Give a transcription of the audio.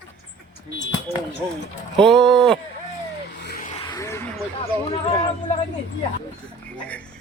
Ho.